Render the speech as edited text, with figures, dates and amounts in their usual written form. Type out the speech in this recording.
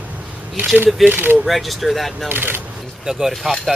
Each individual will register that number. They'll go to cop.